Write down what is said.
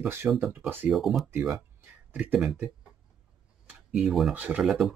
Participación tanto pasiva como activa, tristemente. Y bueno, se relata un